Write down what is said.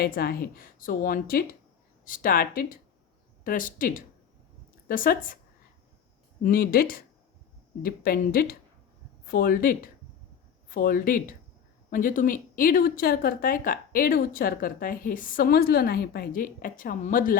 आहे. So wanted, started, trusted. तसंच needed, depended, folded, folded. म्हणजे तुम्ही इड उच्चार करताय का एड उच्चार करताय हे समजलं नाही पाहिजे. याच्यामधला.